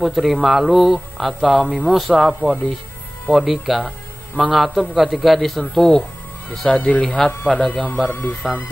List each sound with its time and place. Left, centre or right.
0.0 s a man's voice: centre
1.7 s speech: right
2.0 s a man's voice: centre
7.8 s speech: left